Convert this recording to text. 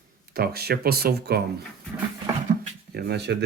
Так, ще по совкам. Я наче.